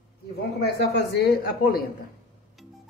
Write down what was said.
E vamos começar a fazer a polenta.